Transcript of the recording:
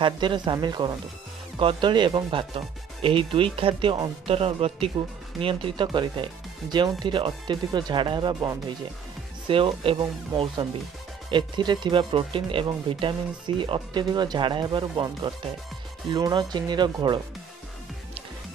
ଖାଦ୍ୟରେ ସାମିଲ କରନ୍ତୁ। କଦଳୀ ଏବଂ ଭାତ, ଏହି ଦୁଇ ଖାଦ୍ୟ ଅନ୍ତର ଗତିକୁ ନିୟନ୍ତ୍ରିତ କରିଥାଏ, ଯେଉଁଥିରେ ଅତ୍ୟଧିକ ଝାଡ଼ା ହେବା ବନ୍ଦ ହୋଇଯାଏ। ସେଓ ଏବଂ ମୌସମ୍ବି, ଏଥିରେ ଥିବା ପ୍ରୋଟିନ୍ ଏବଂ ଭିଟାମିନ୍ ସି ଅତ୍ୟଧିକ ଝାଡ଼ା ହେବାରୁ ବନ୍ଦ କରିଥାଏ। ଲୁଣ ଚିନିର ଘୋଳ।